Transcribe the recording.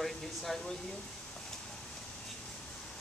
Right, this side right here.